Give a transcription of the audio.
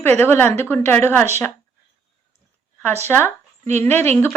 పెదవులు అందుకుంటాడు హర్ష. హర్ష, నిన్నే రింగు.